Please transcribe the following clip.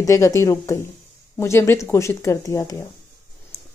हृदय गति रुक गई। मुझे मृत घोषित कर दिया गया।